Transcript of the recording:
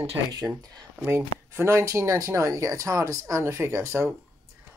I mean, for 19.99 you get a TARDIS and a figure, so.